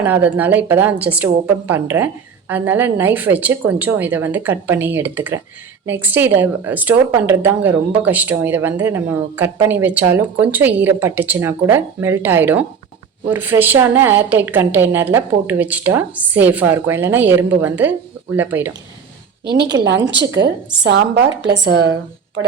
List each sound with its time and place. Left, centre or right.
0.0 s a woman's voice: centre
19.5 s a woman's voice: right